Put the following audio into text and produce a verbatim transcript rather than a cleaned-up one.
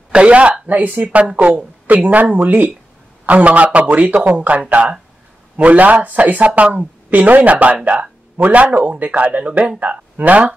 Kaya naisipan kong tignan muli ang mga paborito kong kanta mula sa isa pang Pinoy na banda mula noong dekada nobenta na.